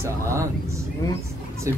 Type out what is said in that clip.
Hans. C'est.